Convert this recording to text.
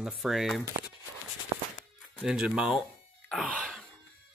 The frame, engine mount. Oh.